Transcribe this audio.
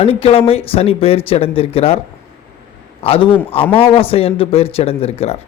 சனிக்கிழமை சனி பெயர்ச்சி அடைந்திருக்கிறார். அதுவும் அமாவாசை என்று பெயர்ச்சி அடைந்திருக்கிறார்.